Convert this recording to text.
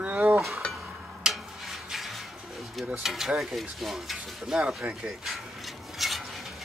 Let's get us some pancakes going, some banana pancakes.